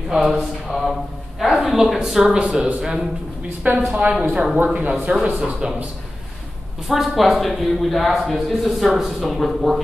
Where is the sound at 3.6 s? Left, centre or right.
Right.